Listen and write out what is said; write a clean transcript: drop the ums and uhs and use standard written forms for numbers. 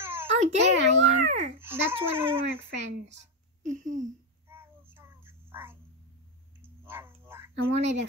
Oh, there you are. That's when we weren't friends. Mm-hmm. I wanted a